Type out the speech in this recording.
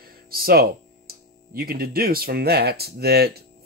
So, you can deduce from that that